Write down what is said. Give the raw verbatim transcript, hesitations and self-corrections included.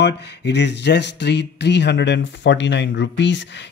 It is just three three hundred forty-nine rupees.